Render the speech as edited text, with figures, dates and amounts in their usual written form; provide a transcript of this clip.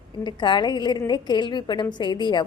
இன்று காலையிலிருந்தே கேள்விப்படும் செய்தி.